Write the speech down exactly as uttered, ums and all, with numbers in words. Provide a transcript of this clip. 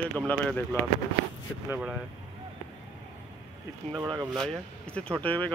ये गमला पहले देख लो आप, कितना बड़ा है, इतना बड़ा गमला है। इससे छोटे में।